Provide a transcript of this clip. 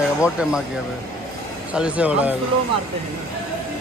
बहुत टाइम बाकी है अभी, 40 से हो रहा है। स्लो मारते हैं ना।